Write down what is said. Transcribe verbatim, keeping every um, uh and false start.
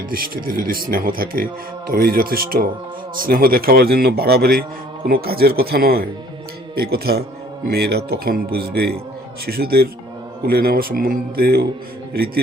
দৃষ্টিতে যদি স্নেহ থাকে তবেই যথেষ্ট। স্নেহ দেখাবার জন্য বাড়াবাড়ি কোনো কাজের কথা নয়। এই কথা মেয়েরা তখন বুঝবে। শিশুদের কুলে নেওয়া সম্বন্ধেও রীতি।